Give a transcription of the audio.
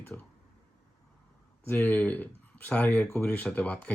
যে শাহরিয়ার কবিরের সাথে ভাত খাই।